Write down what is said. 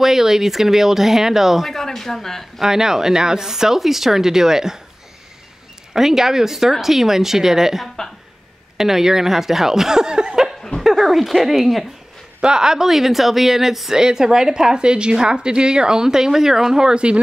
Way lady's going to be able to handle. Oh my God, I've done that. I know, and now it's Sophie's turn to do it. I think Gabby was 13 when she did it. Have fun. I know, you're going to have to help. Are we kidding? But I believe in Sophie, and it's a rite of passage. You have to do your own thing with your own horse, even